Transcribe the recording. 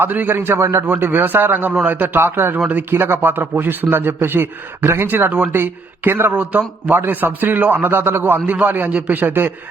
ఆధునీకరించబడినటువంటి వ్యవసాయ రంగంలో అయితే ట్రాక్టర్ అనేటువంటిది కీలక పాత్ర పోషిస్తుందని చెప్పేసి గ్రహించినటువంటి కేంద్ర ప్రభుత్వం వాటిని సబ్సిడీలో అన్నదాతలకు అందివ్వాలి అని చెప్పేసి అయితే